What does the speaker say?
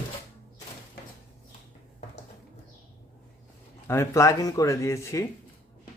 আমি plug in করে দিয়েছি।